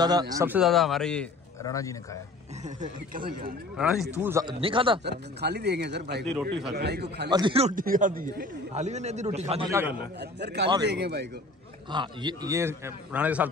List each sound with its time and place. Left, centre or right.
0.0 s a man's voice: centre
2.6 s a man's voice: right
3.7 s a man's voice: centre
5.0 s a man's voice: right
7.2 s a man's voice: centre
9.7 s a man's voice: centre
10.4 s a man's voice: right
11.9 s a man's voice: centre